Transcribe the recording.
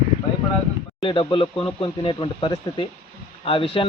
భయపడాల్సిన డబ్బులు కొనుక్కొని తినేటువంటి పరిస్థితి. ఆ విషయాన్ని.